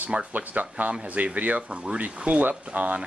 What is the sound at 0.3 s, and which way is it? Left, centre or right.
Speech, right.